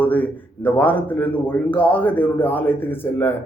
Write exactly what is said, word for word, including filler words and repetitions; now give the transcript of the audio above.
இந்த வாரத்திலிருந்து ஒழுங்காக தேவனுடைய ஆலயத்துக்கு செல்ல.